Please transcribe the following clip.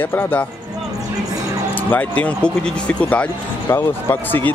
Pra dar. Vai ter um pouco de dificuldade para conseguir.